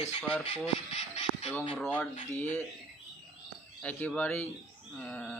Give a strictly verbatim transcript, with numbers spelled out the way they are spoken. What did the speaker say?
Square foot এবং rod দিয়ে একেবারেই।